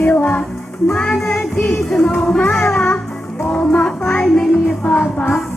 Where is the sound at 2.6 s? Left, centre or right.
Left.